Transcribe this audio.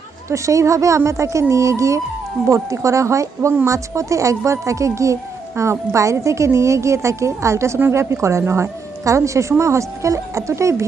তো সেইভাবে আমরা তাকে নিয়ে গিয়ে ভর্তি করা হয় এবং মাঝপথে একবার তাকে গিয়ে বাইরে থেকে নিয়ে গিয়ে তাকে আলট্রাসোনোগ্রাফি করানো হয়, কারণ সে সময় হসপিটাল এতটাই।